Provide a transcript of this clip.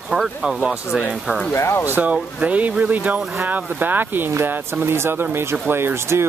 Part of losses they incur. So they really don't have the backing that some of these other major players do.